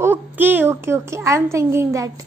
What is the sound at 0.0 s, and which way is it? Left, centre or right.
A child's voice, centre.